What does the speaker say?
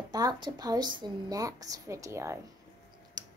About to post the next video.